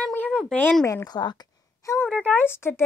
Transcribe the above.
We have a Banban clock. Hello there guys, today